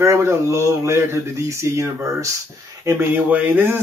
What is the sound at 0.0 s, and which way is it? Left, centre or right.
Speech, right.